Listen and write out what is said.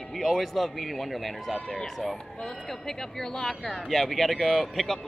We always love meeting Wonderlanders out there. Yeah. So. Well, let's go pick up your locker. Yeah, we got to go pick up